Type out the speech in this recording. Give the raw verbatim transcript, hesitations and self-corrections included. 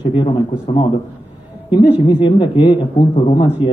Percepire Roma in questo modo. Invece mi sembra che appunto Roma sia